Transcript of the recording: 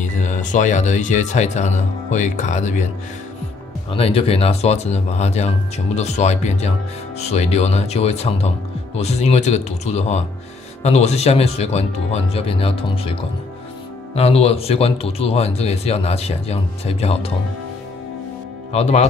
你的刷牙的一些菜渣呢会卡在这边啊，那你就可以拿刷子呢把它这样全部都刷一遍，这样水流呢就会畅通。如果是因为这个堵住的话，那如果是下面水管堵的话，你就要变成要通水管了。那如果水管堵住的话，你这个也是要拿起来，这样才比较好通。好，都把它。